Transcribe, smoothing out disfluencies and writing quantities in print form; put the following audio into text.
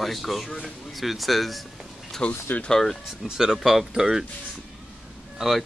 Michael. So it says toaster tarts instead of Pop Tarts. I like.